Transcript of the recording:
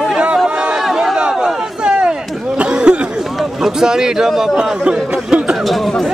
نقصانی ڈرامہ باز ہے۔